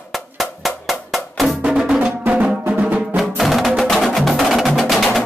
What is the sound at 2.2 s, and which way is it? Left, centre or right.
Music, right.